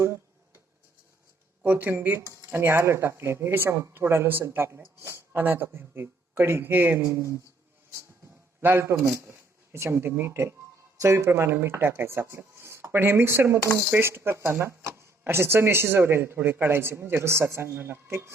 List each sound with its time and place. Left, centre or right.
1.6 s a man's voice: right
7.0 s speech: right
8.8 s a man's voice: right